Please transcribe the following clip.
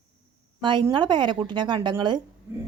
നിങ്ങളെ പേരക്കുട്ടിനെ കണ്ടങ്ങൾ?